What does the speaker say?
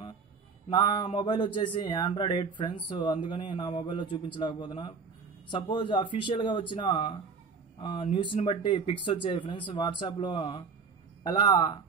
నా మొబైల్ వచ్చేసి Android 8 friends, అందుకని నా మొబైల్లో చూపించలేకపోతున్నా. సపోజ్ అఫీషియల్గా వచ్చిన న్యూస్ని బట్టి పిక్స్ వచ్చాయి ఫ్రెండ్స్. వాట్సాప్లో ఎలా